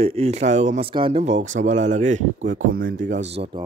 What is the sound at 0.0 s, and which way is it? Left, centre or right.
Speech, right.